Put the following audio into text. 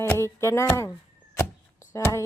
ยะนาง ใส่